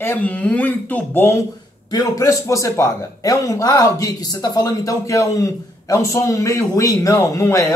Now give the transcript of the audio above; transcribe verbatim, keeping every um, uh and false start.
É muito bom pelo preço que você paga. É um... Ah, Geek, você tá falando então que é um, é um som meio ruim? Não, não é.